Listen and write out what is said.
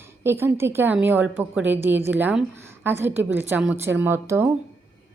এখান থেকে আমি অল্প করে দিয়ে দিলাম আধা টেবিল চামচের মতো।